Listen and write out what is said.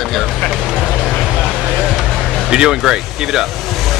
You're doing great. Keep it up.